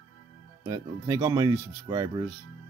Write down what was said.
Thank all my new subscribers.